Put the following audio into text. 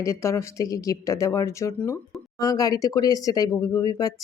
তরফ থেকে গিফটটা দেওয়ার জন্য। মা গাড়িতে করে এসছে, তাই বমি বমি পাচ্ছে।